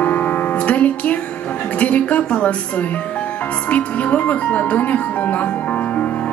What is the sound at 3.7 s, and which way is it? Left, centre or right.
Music, left.